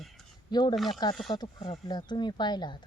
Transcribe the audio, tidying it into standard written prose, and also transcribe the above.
एवढं मी कातू कातू खुरपलं, तुम्ही पाहिलं आता.